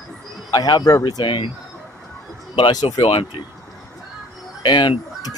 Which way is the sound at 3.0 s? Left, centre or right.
Left.